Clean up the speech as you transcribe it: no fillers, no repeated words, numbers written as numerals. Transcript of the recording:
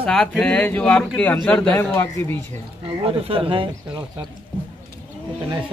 साथ है, जो आपके हमदर्द हैं वो आपके बीच है। वो तो सर है। चलो सर, इतने।